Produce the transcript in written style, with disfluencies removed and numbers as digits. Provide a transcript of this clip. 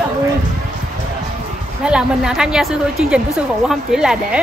Vui. Nên là mình tham gia chương trình của sư phụ không chỉ là để.